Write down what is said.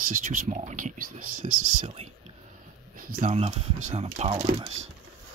This is too small. I can't use this. This is silly. This is not enough. There's not enough power on this.